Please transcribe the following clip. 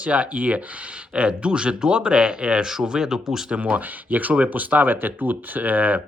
І дуже добре, що ви, допустимо, якщо ви поставите тут.